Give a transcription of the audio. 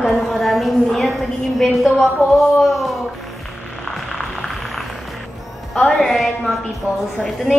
Gano'ng karaming milk. Naging imbento ako. Alright, mga people. So, ito na.